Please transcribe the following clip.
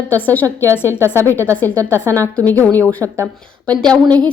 तसं शक्य असेल, तसा भेटत असेल तर तसा नाग तुम्ही घेऊन येऊ शकता. पण त्याहूनही.